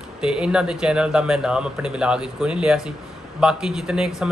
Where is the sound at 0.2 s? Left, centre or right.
Centre.